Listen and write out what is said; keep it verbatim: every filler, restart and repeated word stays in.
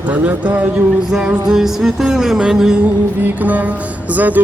Пам'ятаю, завжди світили мені вікна за.